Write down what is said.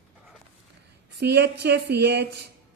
CH છે, CH.